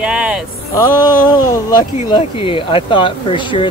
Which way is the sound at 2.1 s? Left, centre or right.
Centre.